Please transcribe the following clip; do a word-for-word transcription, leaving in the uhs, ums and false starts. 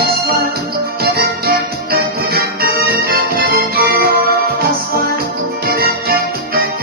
Plus one. Plus one.